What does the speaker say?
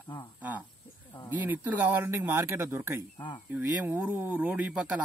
దీని ఇత్తులు కావాలంటే నీకు మార్కెట్ దొరకాయి. ఇవి ఏం ఊరు రోడ్డు ఈ పక్క.